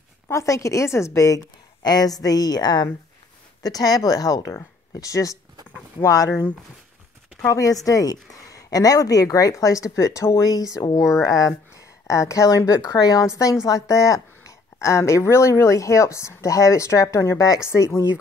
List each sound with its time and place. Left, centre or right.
0.3 s a woman's voice: left
3.6 s a woman's voice: left
4.9 s a woman's voice: left
7.4 s a woman's voice: left